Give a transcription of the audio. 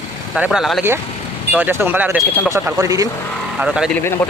তাৰে পৰা লগা লাগিয়ে। তো এড্ৰেছটো গম পালে আৰু ডেছক্ৰিপশ্যন বক্সত ভাল কৰি দি দিম আৰু তাৰে ডেলিভাৰী নম্বৰ।